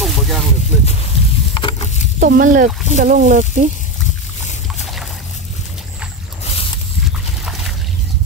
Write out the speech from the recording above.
ลงบ่อย่างเลิกเลย ตมมันเลิก มันก็ลงเลิกติ